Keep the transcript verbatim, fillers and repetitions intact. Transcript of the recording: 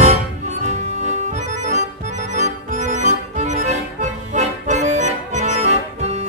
(no speech)